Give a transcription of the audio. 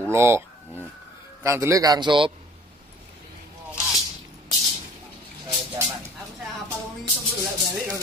Kandele Kang Sop. Aku saya hafal wong iki bolak-balik.